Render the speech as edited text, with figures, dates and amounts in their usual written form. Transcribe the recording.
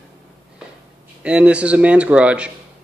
And this is a man's garage.